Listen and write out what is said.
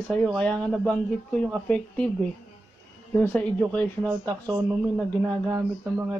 Sa'yo. Kaya nga nabanggit ko yung affective eh. Doon sa educational taxonomy na ginagamit ng mga